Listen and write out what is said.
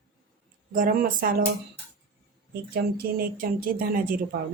ગરમ મસાલો 1 ચમચી ને 1 ચમચી ધાણા જીરું પાવડર.